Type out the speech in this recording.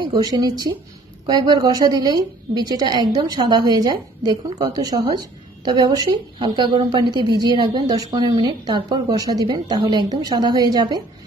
ঘষে নিচ্ছি। কয়েকবার ঘষা দিলেই বিচিটা একদম সাদা হয়ে যায়। দেখুন কত সহজ। তবে অবশ্যই হালকা গরম পানিতে ভিজিয়ে রাখবেন 10-15 মিনিট, তারপর ঘষা দিবেন, তাহলে একদম সাদা হয়ে যাবে।